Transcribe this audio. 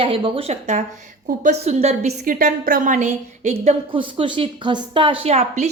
आहे. बघू शकता, खूपच सुंदर बिस्किटांप्रमाणे एकदम खुसखुशीत खस्ता अशी आपली.